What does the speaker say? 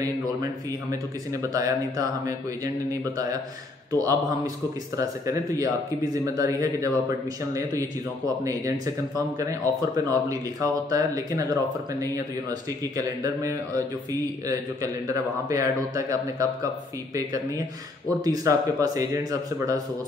Enrolment फ़ी हमें तो किसी ने बताया नहीं था, हमें कोई एजेंट ने नहीं बताया, तो अब हम इसको किस तरह से करें। तो ये आपकी भी जिम्मेदारी है कि जब आप एडमिशन लें तो ये चीज़ों को अपने एजेंट से कंफर्म करें। ऑफ़र पे नॉर्मली लिखा होता है, लेकिन अगर ऑफ़र पे नहीं है तो यूनिवर्सिटी की कैलेंडर में जो फ़ी जो कैलेंडर है वहाँ पे ऐड होता है कि आपने कब कब फ़ी पे करनी है। और तीसरा, आपके पास एजेंट सबसे बड़ा सोर्स।